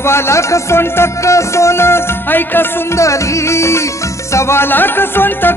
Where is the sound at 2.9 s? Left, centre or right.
Left.